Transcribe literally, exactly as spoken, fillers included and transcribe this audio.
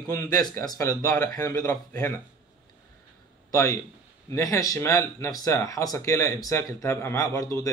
يكون disc أسفل الظهر، أحيانا بيضرب هنا. طيب الناحية الشمال نفسها حصى كلى، امساك، التهاب امعاء، برضو.